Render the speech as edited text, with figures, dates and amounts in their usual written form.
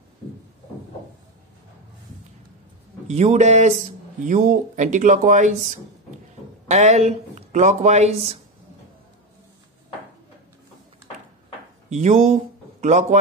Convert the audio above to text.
U dash, U anti-clockwise, L clockwise, U clockwise.